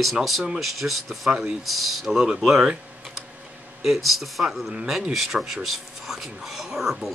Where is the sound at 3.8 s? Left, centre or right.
Centre.